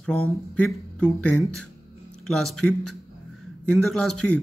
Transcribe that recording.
From 5th to 10th, class 5th. In the class 5th,